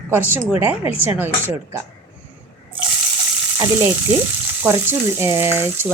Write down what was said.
കുറച്ചും കൂടെ വെളിച്ചെണ്ണ ഒഴിച്ച് കൊടുക്കാം. അതിലേക്ക് കുറച്ച്.